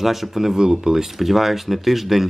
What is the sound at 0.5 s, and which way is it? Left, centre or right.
Speech, right.